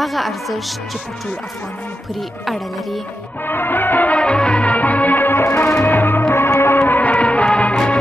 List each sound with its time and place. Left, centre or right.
0.0 s speech: centre
2.4 s speech: centre
3.4 s music: left
4.2 s music: left
5.4 s music: left
5.9 s music: left
6.9 s music: left